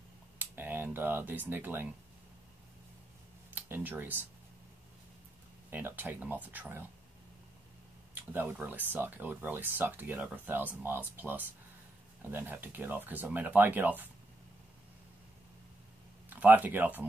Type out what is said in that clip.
And these niggling injuries end up taking them off the trail. That would really suck. It would really suck to get over 1,000 miles plus and then have to get off. Because, I mean, if I have to get off for